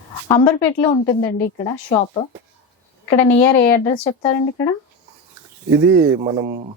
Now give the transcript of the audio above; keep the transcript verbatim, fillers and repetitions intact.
అంబర్పేటలో ఉంటుందండి ఇక్కడ షాప్. ఇక్కడ నియర్ ఏ అడ్రస్ చెప్తారండి ఇక్కడ? ఇది మనం.